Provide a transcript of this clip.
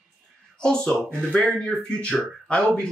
Also, in the very near future, I will be